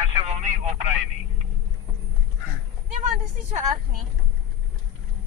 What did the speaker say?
Sy wil nie opry nie. Nee man, dis nie so erg nie.